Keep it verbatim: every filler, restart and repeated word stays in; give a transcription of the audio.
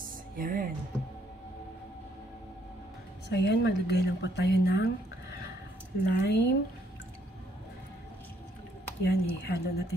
Yan. So, ayan, maglagay lang po tayo ng lime. Yan, ihalo natin.